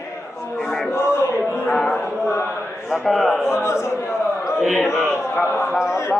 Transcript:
เอเมน แล้วก็ เรา